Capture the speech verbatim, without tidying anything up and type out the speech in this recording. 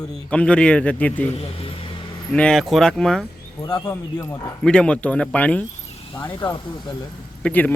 કમજોરી રહેતી હતી. ને ખોરાકમાં? ખોરાક મીડિયમ હતો. મીડિયમ હતો. અને પાણી? પાણી તો હતું પહેલે. પીતી.